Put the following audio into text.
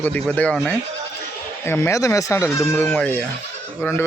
కొద్దిగా పెద్దగా ఉన్నాయి. ఇంకా మేత మేస్తా ఉంటారు దుమ్ము దుమ్ము అయ్యి. రెండు.